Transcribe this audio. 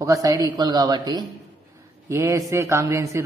ఒక side equal కాబట్టి ASA కాంగ్రుయెన్సీ.